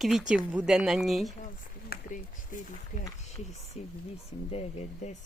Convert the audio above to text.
Квітів буде на ній. Раз, два, три, чотири, п'ять, шість, сім, вісім, дев'ять, 10.